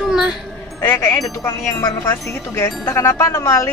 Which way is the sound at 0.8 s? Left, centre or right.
Left.